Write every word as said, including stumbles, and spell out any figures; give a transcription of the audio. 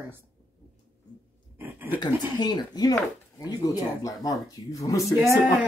The container, you know, when you go to a black barbecue, you feel what I'm saying?